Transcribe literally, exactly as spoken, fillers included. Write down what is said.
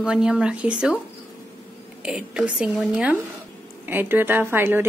চিংগনিয়াম ৰাখিছোঁ। এইটো চিংগনিয়াম, এইটো এটা ফাইলতে।